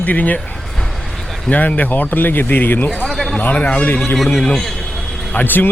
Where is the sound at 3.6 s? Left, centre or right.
Left.